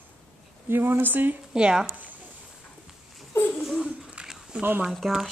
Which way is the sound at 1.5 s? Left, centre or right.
Centre.